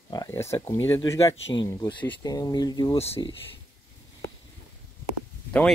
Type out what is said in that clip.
Ah, essa comida é dos gatinhos. Vocês têm o milho de vocês. Então é